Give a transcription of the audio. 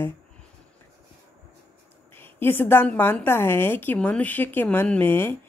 ये सिद्धांत मानता है कि मनुष्य के मन में